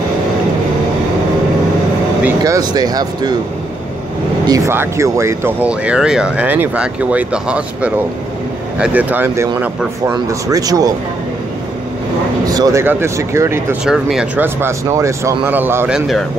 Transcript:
Because they have to evacuate the whole area and evacuate the hospital at the time they want to perform this ritual. So they got the security to serve me a trespass notice, so I'm not allowed in there.